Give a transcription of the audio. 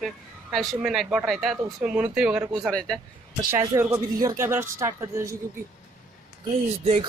Night shift में night bot रहता है, तो उसमें मोनोथ्री वगैरह कौन सा रहता है। और शायद से मेरे को अभी rear camera start कर देना चाहिए, क्योंकि गाइस देख।